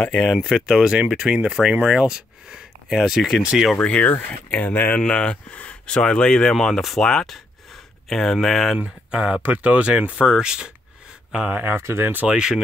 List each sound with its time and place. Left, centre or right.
0.1 s speech: centre
0.9 s speech: right
2.9 s speech: centre
3.7 s speech: left
4.3 s speech: left
6.5 s speech: centre
7.3 s a sound: centre
9.1 s speech: right
11.4 s speech: right
11.7 s speech: right
12.0 s speech: right
12.3 s speech: centre